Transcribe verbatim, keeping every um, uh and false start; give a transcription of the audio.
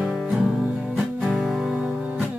(no speech)